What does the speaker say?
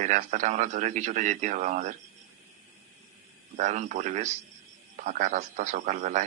এই রাস্তাটা আমরা ধরে কিছুটা যেতে হবে আমাদের। দারুণ পরিবেশ, ফাঁকা রাস্তা সকালবেলায়।